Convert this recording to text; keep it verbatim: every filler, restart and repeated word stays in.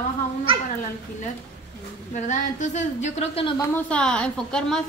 Trabaja uno para el alquiler, ¿verdad? Entonces yo creo que nos vamos a enfocar más.